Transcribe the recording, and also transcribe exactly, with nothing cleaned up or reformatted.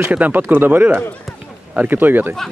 Reiškia ten pat, kur dabar yra? Ar kitoj vietoj?